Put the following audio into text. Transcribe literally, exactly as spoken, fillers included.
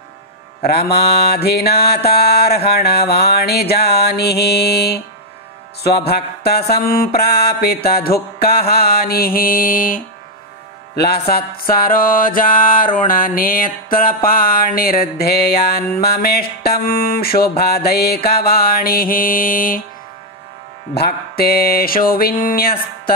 रमाधिनाथार्हणवाणिजानिः स्वभक्तसम्प्रापितदुःखहानिः लसत्सरोजारुणनेत्रपाणिर्ध्येयान्ममेष्टं शुभदैकवाणिः भक्तेषु विन्यस्त।